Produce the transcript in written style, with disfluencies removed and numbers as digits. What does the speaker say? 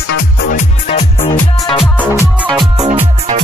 (no speech)